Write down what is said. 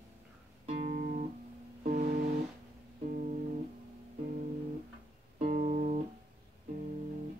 (no speech)